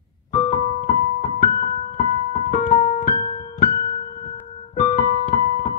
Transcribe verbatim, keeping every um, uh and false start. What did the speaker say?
(no speech)